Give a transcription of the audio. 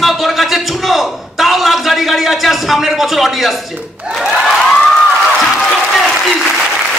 তোর কাছে চুনো, তাও লাক্সারি গাড়ি আছে, আর সামনের বছর অডি আসছে। চাষ করতে এসছিস।